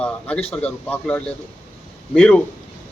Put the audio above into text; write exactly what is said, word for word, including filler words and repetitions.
నాగేశ్వర్ గారు పాకులాడలేదు. మీరు.